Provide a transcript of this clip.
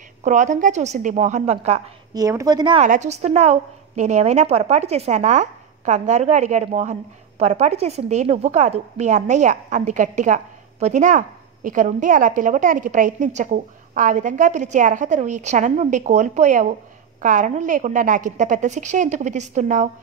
క్రోధంగా చూసింది మోహన్ వంక. ఏమిటి వదినా అలా చూస్తున్నావు? నేనేమైనా పొరపాటు చేశానా? కంగారుగా అడిగాడు మోహన్. పొరపాటు చేసింది నువ్వు కాదు, మీ అన్నయ్య అంది గట్టిగా. వదినా, ఇక నుండి అలా పిలవటానికి ప్రయత్నించకు. ఆ విధంగా పిలిచే అర్హతను ఈ క్షణం నుండి కోల్పోయావు. కారణం లేకుండా నాకింత పెద్ద శిక్ష ఎందుకు విధిస్తున్నావు?